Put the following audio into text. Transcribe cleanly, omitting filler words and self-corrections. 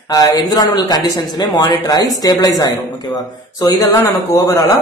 Environmental கண்டிஷன்ஸுமே monitor ஆகி stabilise ஆயிரும், ஓகேவா? சோ இதெல்லாம் நமக்கு ஓவராலா.